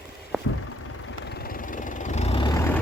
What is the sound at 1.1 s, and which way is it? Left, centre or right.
Vehicle, left.